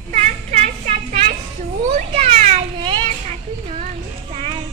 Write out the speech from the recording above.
A caixa tá suja, né? Tá com nome, sai.